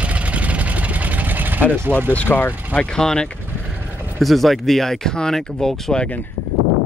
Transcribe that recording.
I just love this car. Iconic. This is like the iconic Volkswagen.